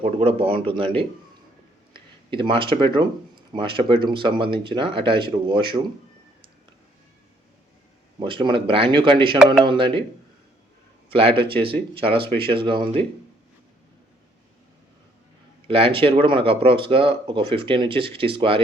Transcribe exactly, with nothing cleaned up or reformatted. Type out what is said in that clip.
Support కూడా బాగుంటుందండి. ఇది master bedroom. Master బెడ్రూమ్కి సంబంధించిన attached washroom. Mostly మనకు బ్రాండ్ న్యూ కండిషన్లోనే ఉందండి. ఫ్లాట్ వచ్చేసి చాలా స్పేషియస్గా ఉంది. ల్యాండ్ షేర్ కూడా మనకు అప్రాక్స్గా ఒక ఫిఫ్టీ నుంచి సిక్స్టీ స్క్వేర్.